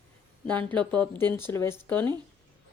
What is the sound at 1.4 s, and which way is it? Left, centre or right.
Speech, centre.